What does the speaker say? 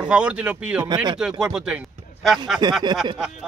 Por favor, te lo pido, mérito del cuerpo técnico.